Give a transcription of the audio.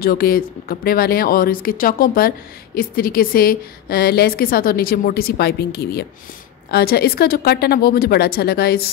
जो कि कपड़े वाले हैं, और इसके चौकों पर इस तरीके से लेस के साथ और नीचे मोटी सी पाइपिंग की हुई है। अच्छा, इसका जो कट है ना वो मुझे बड़ा अच्छा लगा। इस